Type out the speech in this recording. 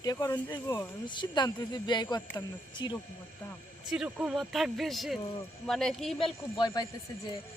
বিয়ে করন যাইব, আমি সিদ্ধান্ত হইছে বিয়ে করতাম না, চিরকুমার থাকতাম। চিরকুমার থাকবে সে। মানে হিমেল খুব ভয় পাইতেছে যে।